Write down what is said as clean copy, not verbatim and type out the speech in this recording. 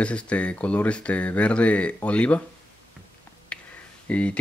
Es este color verde oliva. Y